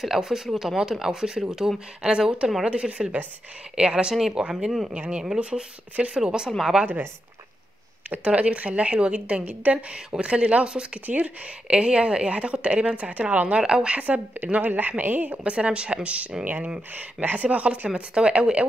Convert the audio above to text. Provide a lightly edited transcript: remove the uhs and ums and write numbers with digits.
أو فلفل وطماطم أو فلفل وتوم. أنا زودت المرة دي فلفل بس، علشان يبقوا عاملين يعني يعملوا صوص فلفل وبصل مع بعض بس. الطريقة دي بتخليها حلوة جدا جدا، وبتخلي لها صوص كتير. هي هتاخد تقريبا ساعتين على النار أو حسب نوع اللحمة إيه، بس أنا مش يعني هسيبها خالص لما تستوي قوي قوي.